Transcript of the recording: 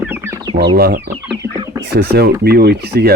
Vallahi sese bir o ikisi geldi.